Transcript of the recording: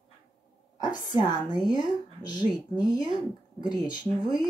Овсяные, житние, гречневые.